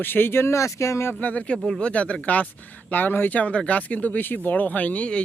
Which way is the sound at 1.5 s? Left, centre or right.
Centre.